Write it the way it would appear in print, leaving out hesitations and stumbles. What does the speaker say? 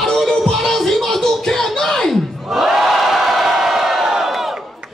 Barulho para as rimas do K9!